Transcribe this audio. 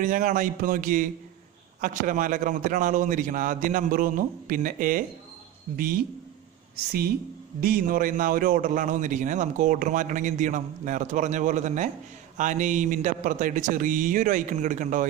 കഴിഞ്ഞാൽ കാണാം, ഇപ്പോൾ നോക്കി അക്ഷരമാല ക്രമത്തിലാണ് ആൾ വന്നിരിക്കുന്നത്. ആദ്യം നമ്പർ വന്നു, പിന്നെ A B C D എന്ന് പറയുന്ന ആ ഒരു ഓർഡറിലാണ് വന്നിരിക്കുന്നത്. നമുക്ക് ഓർഡർ മാറ്റണമെങ്കിൽ എന്ത് ചെയ്യണം? നേരത്തെ പറഞ്ഞ പോലെ തന്നെ ആ നെയിമിന്റെ അപ്പുറത്തായിട്ട് ചെറിയൊരു ഐക്കൺ കിടക്കണ്ടാവും.